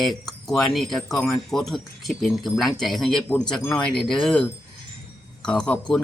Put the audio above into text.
กว่านี้ก็กองอันกดที่เป็นกำลังใจให้ยายปุ่นสักหน้อยเด้อ ขอขอบคุณ